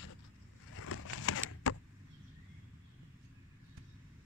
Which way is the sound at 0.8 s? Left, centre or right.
Left.